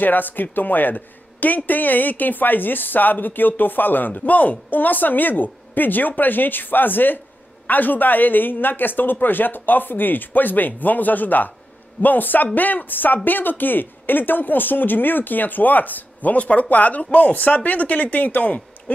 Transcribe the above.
Gerar as criptomoedas. Quem tem aí, quem faz isso sabe do que eu tô falando. Bom, o nosso amigo pediu pra gente ajudar ele aí na questão do projeto Off-Grid. Pois bem, vamos ajudar. Bom, sabendo que ele tem um consumo de 1.500 watts, vamos para o quadro. Bom, sabendo que ele tem então um